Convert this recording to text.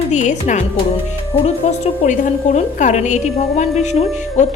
দিয়ে স্নান করুন। হলুদ বস্ত্র পরিধান করুন, কারণ এটি ভগবান বিষ্ণুর।